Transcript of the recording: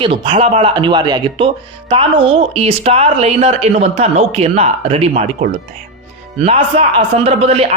ಇದು ಬಹಳ ಬಹಳ ಅನಿವಾರ್ಯ ಆಗಿತ್ತು. ತಾನು ಈ ಸ್ಟಾರ್ ಲೈನರ್ ಎನ್ನುವಂಥ ನೌಕೆಯನ್ನ ರೆಡಿ ಮಾಡಿಕೊಳ್ಳುತ್ತೆ. ನಾಸಾ ಆ ಸಂದರ್ಭದಲ್ಲಿ.